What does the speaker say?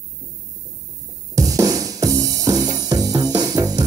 (no speech)